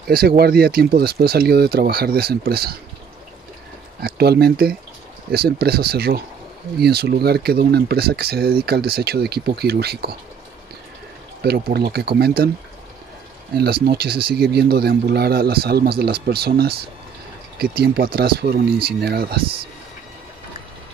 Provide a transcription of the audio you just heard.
Ese guardia tiempo después salió de trabajar de esa empresa. Actualmente, esa empresa cerró y en su lugar quedó una empresa que se dedica al desecho de equipo quirúrgico. Pero por lo que comentan, en las noches se sigue viendo deambular a las almas de las personas que tiempo atrás fueron incineradas.